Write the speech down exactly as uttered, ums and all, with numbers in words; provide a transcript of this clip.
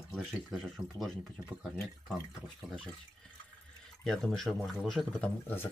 Лежить в лежачому положенні, потім покажу, як пан просто лежить. Я думаю, що можна ложити, бо там.